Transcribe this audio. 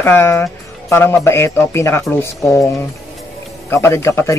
Parang mabait o pinaka-close kong kapatid.